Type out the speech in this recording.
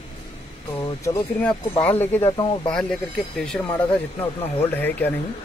तो चलो फिर मैं आपको बाहर लेके जाता हूँ और बाहर लेकर के प्रेशर मारा था जितना उतना होल्ड है क्या नहीं।